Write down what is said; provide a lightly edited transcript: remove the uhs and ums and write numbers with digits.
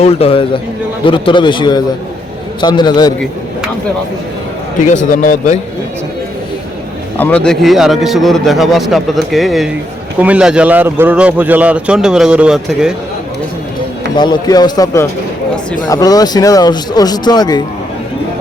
উল্টো হয়ে যায়, দূরত্বটা বেশি হয়ে যায়, চান্দিনা যায় আর কি। ঠিক আছে, ধন্যবাদ ভাই। আমরা দেখি আরো কিছু গরু দেখাবো আজকে আপনাদেরকে এই কুমিল্লা জেলার বরুড়া উপজেলার চণ্ডীমুড়া গরু বাজার থেকে। ভালো, কি অবস্থা আপনার? আপনার তো সিনে অসুস্থ নাকি?